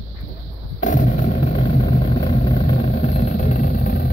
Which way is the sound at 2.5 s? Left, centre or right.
Left.